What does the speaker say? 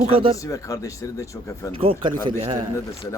Bu kadar Kendisi ve kardeşleri de çok efendi. Çok kaliteli, he. Kardeşlerine de selam.